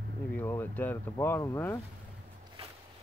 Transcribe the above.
Maybe a little bit dead at the bottom there.